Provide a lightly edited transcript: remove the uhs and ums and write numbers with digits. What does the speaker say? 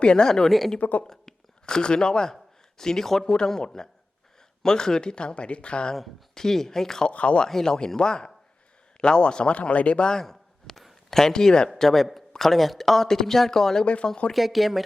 เปลี่ยนนะเดี๋ยวนี้ไอ้นี่ประกบ คือนอกว่า สิ่งที่โค้ชพูดทั้งหมดน่ะ มันคือทิศทางแปดทิศทางที่ให้เขาอ่ะให้เราเห็นว่า เราอ่ะสามารถทำอะไรได้บ้าง แทนที่แบบจะแบบเขาเรียกไงอ๋อติดทีมชาติก่อนแล้วไปฟังโค้ชแก้เกมไป